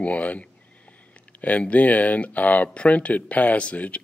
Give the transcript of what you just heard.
And then our printed passage.